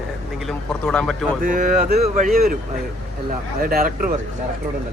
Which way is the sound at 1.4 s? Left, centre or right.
Right.